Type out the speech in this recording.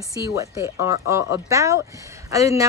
See what they are all about. Other than that,